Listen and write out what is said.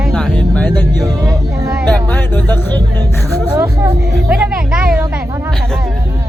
น่ะเห็นไหมตั้งเยอะ ยังไง แบ่งมาให้หนูสักครึ่งหนึ่ง เออเฮ้ยถ้าแบ่งได้เราแบ่งเท่าๆกันได้แล้วนะ